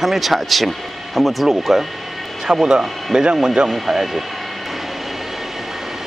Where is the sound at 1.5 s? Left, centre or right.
Centre.